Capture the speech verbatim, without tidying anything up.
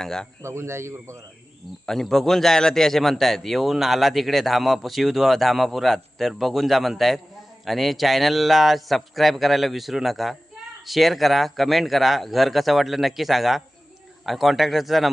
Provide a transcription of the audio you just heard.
सांगा. बघून जायची कृपा करा. आणि बघून जायला ते असे म्हणतायत, येऊन आला तिकडे धामा शिव धामापुरात तर बघून जा म्हणतायत. आणि चॅनलला सबस्क्राईब करायला विसरू नका, शेअर करा, कमेंट करा, घर कसं वाटलं नक्की सांगा आणि कॉन्ट्रॅक्टरचा नंबर.